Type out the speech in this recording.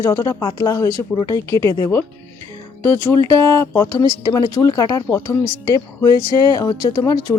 যতটা পাতলা হয়েছে পুরোটাই কেটে দেব। তো চুলটা প্রথম স্টেপ, মানে চুল কাটার প্রথম স্টেপ হচ্ছে তোমার চুল।